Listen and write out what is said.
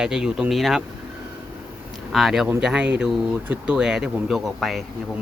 จะอยู่ตรงนี้นะครับ เดี๋ยวผมจะให้ดูชุดตู้แอร์ที่ผมยกออกไปเนี่ยผม